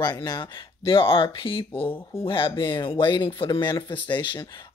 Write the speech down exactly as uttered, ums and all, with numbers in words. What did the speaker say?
Right now, there are people who have been waiting for the manifestation.